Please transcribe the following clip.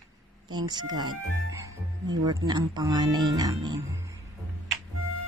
Thanks God. May work na ang panganay namin.